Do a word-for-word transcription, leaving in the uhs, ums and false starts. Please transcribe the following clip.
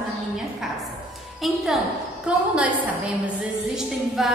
Na minha casa. Então, como nós sabemos, existem vários